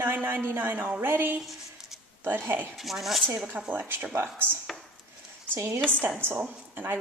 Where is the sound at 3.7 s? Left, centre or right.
Right.